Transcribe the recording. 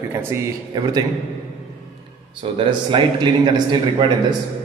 You can see everything. So there is slight cleaning that is still required in this.